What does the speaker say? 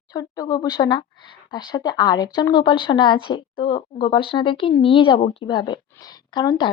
ছোট্ট গোপুসোনা, তার সাথে আর একজন গোপাল সোনা আছে। তো গোপাল সোনাদেরকে নিয়ে যাব কীভাবে? কারণ তার।